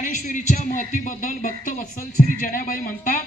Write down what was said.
ज्ञानेश्वरीच्या महतीबद्दल भक्त वत्सल श्री जनाबाई म्हणतात.